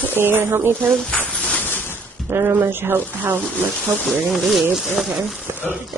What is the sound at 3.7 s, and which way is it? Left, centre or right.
Speech, centre.